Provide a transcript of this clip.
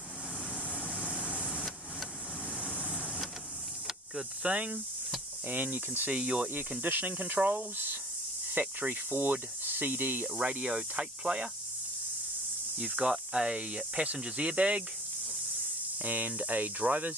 Good thing. And you can see your air conditioning controls, factory Ford CD radio tape player. You've got a passenger's airbag and a driver's